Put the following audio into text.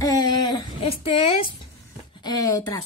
Este es